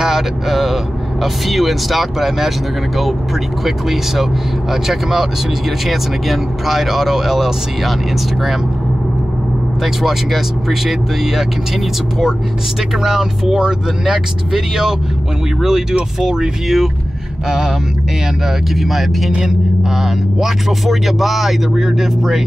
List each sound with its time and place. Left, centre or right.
0.0 s speech: centre
3.6 s speech: centre
10.0 s speech: centre
13.0 s speech: centre
18.8 s speech: centre